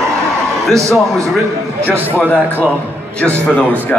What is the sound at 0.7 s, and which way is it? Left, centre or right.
Speech, right.